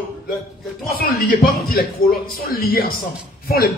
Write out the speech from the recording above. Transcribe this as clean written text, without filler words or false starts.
Les trois sont liés, pas on dit les colonnes, ils sont liés ensemble. Ils font les